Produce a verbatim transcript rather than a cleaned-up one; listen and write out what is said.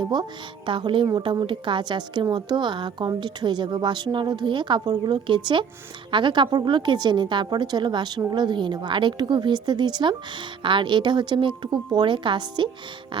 নেব, তাহলেই মোটামুটি কাজ আজকের মতো কমপ্লিট হয়ে যাবে। বাসন আরও ধুয়ে কাপড়গুলো কেচে, আগে কাপড়গুলো কেচে নিই, তারপরে চলো বাসনগুলো ধুয়ে নেবো। আর একটুকু ভিজতে দিয়েছিলাম, আর এটা হচ্ছে আমি একটুকু পরে কাচছি।